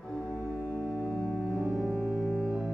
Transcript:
(no speech)